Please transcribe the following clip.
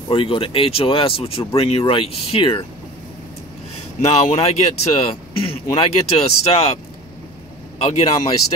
Or you go to HOS, which will bring you right here. Now, when I get to a stop, I'll get on my